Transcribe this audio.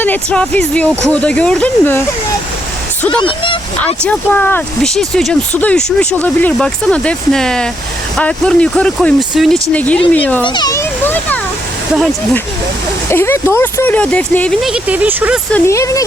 Etrafı izliyor o kuğuda, gördün mü? Evet. Sudan acaba bir şey söyleyeceğim. Suda üşümüş olabilir. Baksana Defne. Ayaklarını yukarı koymuş, suyun içine girmiyor. Evim burada. Evet, doğru söylüyor Defne. Evine git. Evin şurası. Niye evine